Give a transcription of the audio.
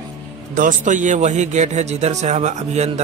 दोस्तों ये वही गेट है जिधर से हम अभी अंदर।